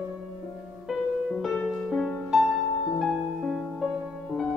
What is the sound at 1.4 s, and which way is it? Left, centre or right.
Music, centre.